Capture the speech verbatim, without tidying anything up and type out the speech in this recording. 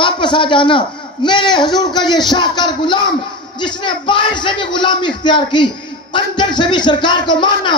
वापस आ जाना। मेरे हुजूर का ये शाहकार गुलाम जिसने बाहर से भी गुलामी इख्तियार की, अंदर से भी सरकार को मानना।